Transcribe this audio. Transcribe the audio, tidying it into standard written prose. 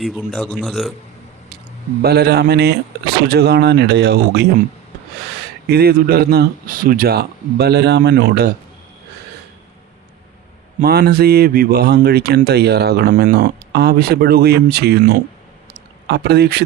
ഉണ്ടാകുന്നത്. ബലരാമനെ സുജ കാണാനിടയാവുകയും ഇതേ തുടർന്ന് സുജ ബലരാമനോട് മാനസയെ വിവാഹം കഴിക്കാൻ തയ്യാറാകണമെന്ന് ആവശ്യപ്പെടുകയും ചെയ്യുന്നു. അപ്രതീക്ഷിത.